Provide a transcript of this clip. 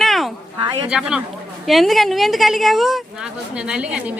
ఎందుకని నువ్వెందుకు అలిగావు? నాకు నేను అలిగా.